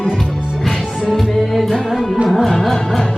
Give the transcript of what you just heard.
가슴에 남아.